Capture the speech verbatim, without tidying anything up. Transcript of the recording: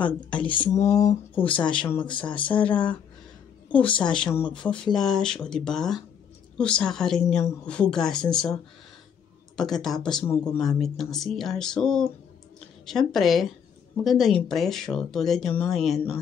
Pag alis mo, kusa siyang magsasara, kusa siyang magfa-flash, o diba? Kusa ka rin niyang huhugasan sa pagkatapos mong gumamit ng C R. So, syempre, maganda yung presyo. Tulad ng mga yan, mga